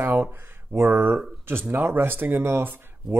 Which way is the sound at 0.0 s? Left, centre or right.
Right.